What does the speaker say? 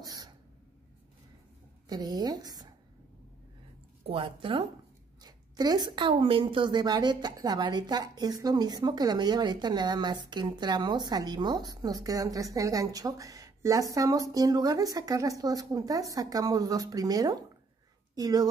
3, 4, 3 aumentos de vareta. La vareta es lo mismo que la media vareta, nada más que entramos, salimos, nos quedan 3 en el gancho, lazamos y en lugar de sacarlas todas juntas, sacamos 2 primero y luego